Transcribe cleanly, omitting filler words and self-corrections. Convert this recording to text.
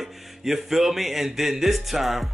You feel me? And then this time,